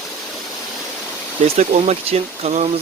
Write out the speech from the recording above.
Destek olmak için kanalımıza